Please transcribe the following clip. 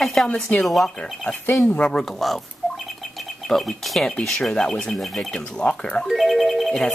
I found this near the locker, a thin rubber glove. But we can't be sure that was in the victim's locker. It has